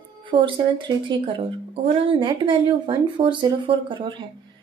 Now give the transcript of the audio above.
4733 crore. Overall net value 1404 crore है।